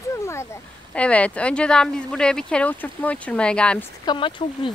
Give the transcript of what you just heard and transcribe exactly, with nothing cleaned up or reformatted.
Uçurmadı. Evet, önceden biz buraya bir kere uçurtma uçurmaya gelmiştik ama çok rüzgar.